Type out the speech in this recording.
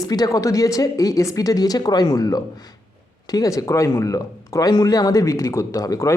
এসপিটা কত দিয়েছে? এই এসপিটা দিয়েছে ক্রয় মূল্য, ঠিক আছে, ক্রয় মূল্য, ক্রয় মূল্যে আমাদের বিক্রি করতে হবে। ক্রয়।